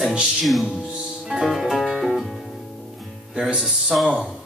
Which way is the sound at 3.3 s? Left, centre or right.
Centre.